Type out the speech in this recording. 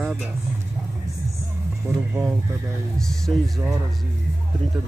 Por volta das 6 horas e 30.